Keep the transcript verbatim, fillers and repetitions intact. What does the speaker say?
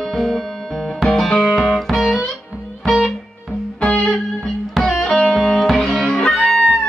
(no speech)